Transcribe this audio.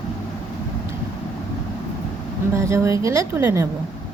ভাজা হয়ে গেলে তুলে নেব।